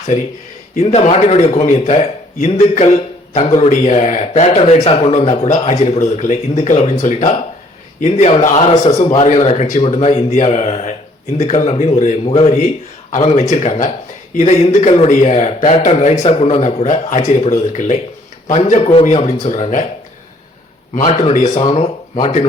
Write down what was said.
சரி, இந்த மாட்டினுடைய கோமியத்தை இந்துக்கள் தங்களுடைய பேட்டன் ரைட்ஸாக கொண்டு வந்தால் கூட ஆச்சரியப்படுவதற்கில்லை. இந்துக்கள் அப்படின்னு சொல்லிட்டா இந்தியாவில் RSSும் பாரதிய ஜனதா கட்சி மட்டும்தான் இந்தியா இந்துக்கள் அப்படின்னு ஒரு முகவரியை அவங்க வச்சிருக்காங்க. இதை இந்துக்களுடைய பேட்டன் ரைட்ஸாக கொண்டு வந்தால் கூட ஆச்சரியப்படுவதற்கில்லை. பஞ்ச கோமியம் அப்படின்னு சொல்றாங்க. மாட்டினுடைய சாணம், மாட்டினுடைய